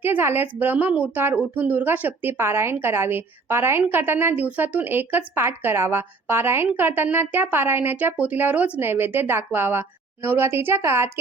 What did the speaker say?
झाल्यास ब्रह्ममुहूर्तावर उठून दुर्गा सप्तशती पारायण करावे. पारायण करताना दिवसातून एकच पाठ करावा. पारायण करताना त्या पारायणाच्या पोथीला रोज नैवेद्य दाखवावा. नवरात्रीच्या काळात.